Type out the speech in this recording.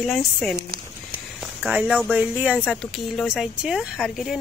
Sen. Kalau beli yang 1 kilo saja, harga dia.